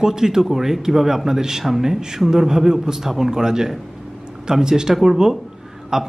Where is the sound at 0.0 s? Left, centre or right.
Centre.